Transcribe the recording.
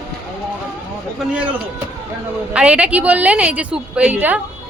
আর এটা কি বললেন, এই যে স্যুপ, এইটা?